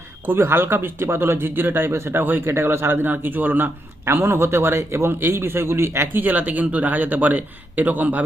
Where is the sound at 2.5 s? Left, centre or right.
Right.